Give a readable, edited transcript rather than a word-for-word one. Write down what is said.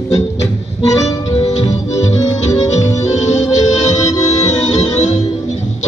(no speech)